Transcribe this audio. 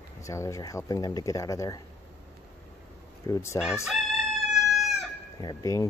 These others are helping them to get out of their brood cells. They are being